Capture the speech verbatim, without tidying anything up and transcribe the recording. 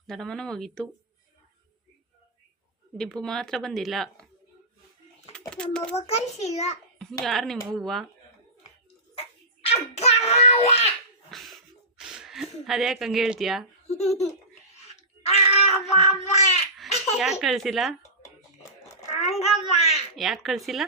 ದೊಡ್ಡಮ್ಮನೂ ಹೋಗಿತ್ತು. ಡಿಂಪು ಮಾತ್ರ ಬಂದಿಲ್ಲ. ನಮ್ಮವ್ವ ಕಳ್ಸಿಲ್ಲ. ಯಾರು ನಿಮ್ಮ ಅವ್ವ? ಅದ್ಯಾಕೆ ಹಂಗೆ ಹೇಳ್ತೀಯಾ? ಯಾಕೆ ಕಳಿಸಿಲ್ಲ? ಯಾಕೆ ಕಳಿಸಿಲ್ಲ?